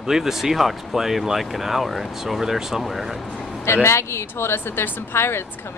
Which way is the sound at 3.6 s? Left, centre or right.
Left.